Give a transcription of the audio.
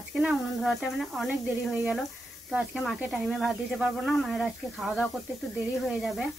আজকে না উনুন ধরাতে মানে অনেক দেরি হয়ে গেল, তো আজকে মাকে টাইমে ভাত দিতে পারবো না, মায়ের আজকে খাওয়া দাওয়া করতে একটু দেরি হয়ে যাবে।